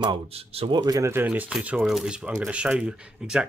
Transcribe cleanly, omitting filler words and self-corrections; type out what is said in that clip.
Molds. So what we're going to do in this tutorial is I'm going to show you exactly